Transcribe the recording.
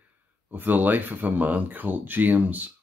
of the life of a man called James